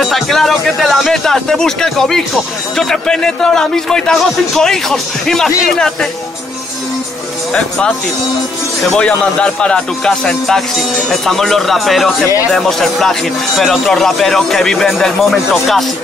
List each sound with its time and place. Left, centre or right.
0.0 s a man's voice: centre
8.8 s a man's voice: centre